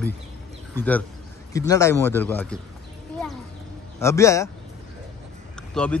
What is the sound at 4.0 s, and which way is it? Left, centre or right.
Speech, centre.